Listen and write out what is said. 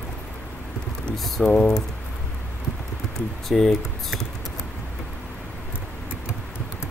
Resolve, reject.